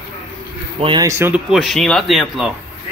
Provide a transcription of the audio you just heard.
Põe em cima do coxinho lá dentro, lá, ó.